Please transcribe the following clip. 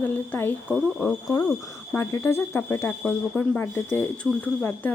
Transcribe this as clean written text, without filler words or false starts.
তাহলে তাই করো করো, বার্থডেটা যাক তারপরে টাক করে দেবো, কারণ বার্থডেতে চুল টুল বাঁধতে।